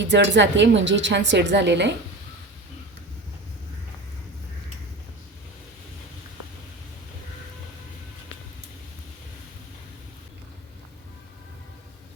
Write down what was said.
जड जाते म्हणजे छान सेट झालेलं आहे.